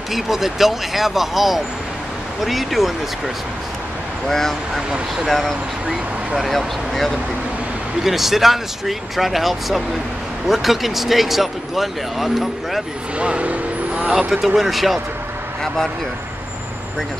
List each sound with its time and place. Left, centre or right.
0.1 s speech: centre
4.3 s speech: centre
5.9 s speech: centre
13.2 s vehicle: right
14.1 s speech: centre